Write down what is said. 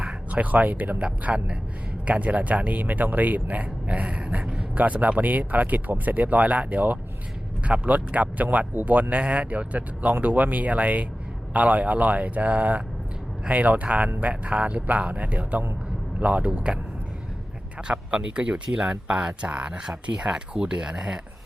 ค่อยๆ เป็นลำดับขั้นนะการเจรจานี่ไม่ต้องรีบนะ นะก็สำหรับวันนี้ภารกิจผมเสร็จเรียบร้อยละเดี๋ยว ขับรถกลับจังหวัดอุบลนะฮะเดี๋ยวจะลองดูว่ามีอะไร อร่อยอร่อยจะ ให้เราทานแวะทานหรือเปล่านะเดี๋ยวต้องรอดูกัน นะครับตอนนี้ก็อยู่ที่ร้านปลาจ๋านะครับที่หาดคูเดือนะฮะ